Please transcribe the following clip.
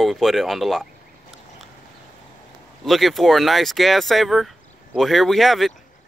We put it on the lot. Looking for a nice gas saver? Well, here we have it.